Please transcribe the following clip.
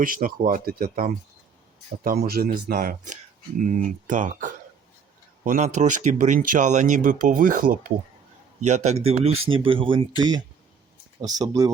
Точно хватить, а там уже не знаю. Так. Вона трошки бринчала ніби по вихлопу. Я так дивлюсь, ніби гвинти. Особливо.